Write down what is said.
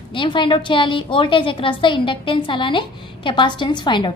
ఏం find out చేయాలి? Voltage across the inductance అలానే capacitance find out.